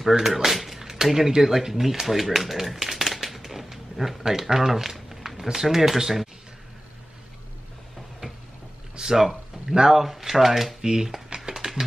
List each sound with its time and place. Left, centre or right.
0.2 s speech: centre
2.0 s a sound: centre
4.3 s speech: centre
4.9 s a sound: centre
5.5 s speech: centre
9.0 s speech: centre
10.8 s speech: centre
11.2 s a sound: right
11.5 s music: centre